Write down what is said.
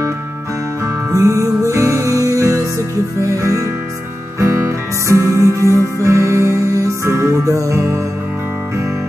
We will seek your face, seek your face, O God.